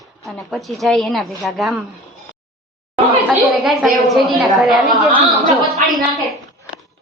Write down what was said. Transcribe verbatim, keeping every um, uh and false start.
અને પછી જાય એના ભેગા ગામમાં. અત્યારે ગાઈસ આપણે જેડીના ઘરે આવી ગયા છીએ. જો. નાખે.